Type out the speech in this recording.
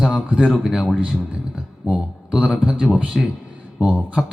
상황 그대로 그냥 올리시면 됩니다. 뭐 또 다른 편집 없이 뭐.